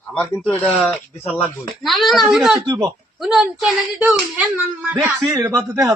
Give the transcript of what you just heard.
আমার কিন্তু এটা বিচার লাগবে। না না না। আচ্ছা, ঠিক আছে, তুই বল। উনুন কেন দিদুন হ্যাঁ না না। দেখছি, এটা বাদ দে, দেখা।